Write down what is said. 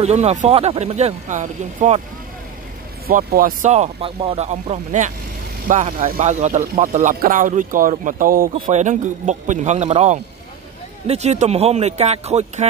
រថយន្ត Ford ណាប្រិយមិត្តយើង រថយន្ត Ford ពណ៌ស បើកបរដោយអំប្រុសម្នាក់ បាទ ហើយបើកក៏បត់ត្រឡប់ក្រោយ រួចក៏ម៉ូតូកាហ្វេហ្នឹងគឺបុកពេញទំហឹងតែម្ដង។ នេះជាទំហំនៃការខូចខាត។